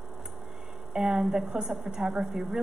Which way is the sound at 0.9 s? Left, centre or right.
Centre.